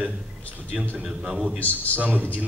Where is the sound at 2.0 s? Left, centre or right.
Right.